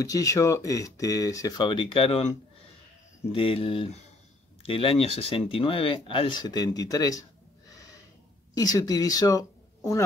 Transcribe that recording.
Cuchillo se fabricaron del año 69 al 73 y se utilizó una